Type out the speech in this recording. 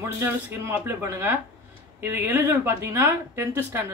முடிஞ்சாலும் சீக்கிரமாக அப்ளை பண்ணுங்கள். இது எலிஜிபிள் பார்த்தீங்கன்னா 10th standard.